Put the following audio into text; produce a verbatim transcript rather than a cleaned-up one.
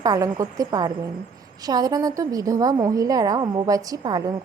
পালন করতে পারবেন। সাধারণত বিধবা মহিলারা অম্বুবাচী পালন।